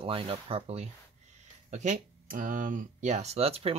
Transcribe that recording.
Lined up properly. Okay, yeah, so that's pretty